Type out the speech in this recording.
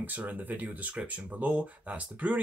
Links are in the video description below. That's the brewery.